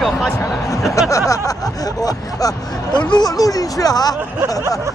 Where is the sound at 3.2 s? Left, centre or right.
Left.